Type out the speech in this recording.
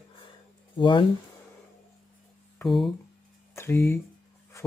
1 2 3 4।